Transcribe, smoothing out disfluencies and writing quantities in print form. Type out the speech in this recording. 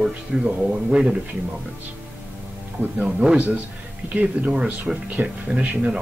Torch through the hole and waited a few moments. With no noises, he gave the door a swift kick, finishing it